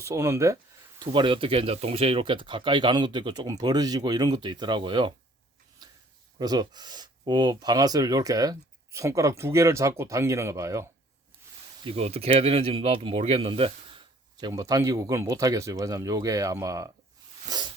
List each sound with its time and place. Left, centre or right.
0.0 s speech: centre
6.4 s speech: centre
17.5 s hiss: centre